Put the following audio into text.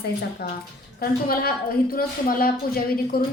असायचा का? कारण तुम्हाला इथूनच तुम्हाला पूजाविधी करून.